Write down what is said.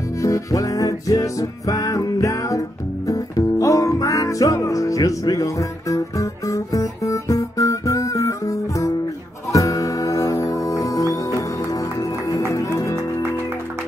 Well, I just found out all my troubles just begun.